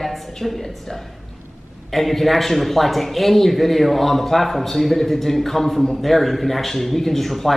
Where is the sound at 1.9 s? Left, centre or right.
Centre.